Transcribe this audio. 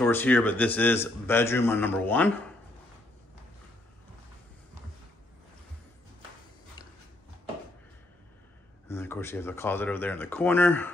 Doors here, but this is bedroom on number one. And then of course you have the closet over there in the corner.